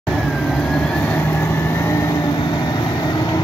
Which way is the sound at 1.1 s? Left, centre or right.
Left.